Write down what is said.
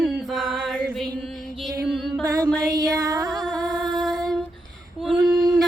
வாழ்வின் இன்பமையா. உன்.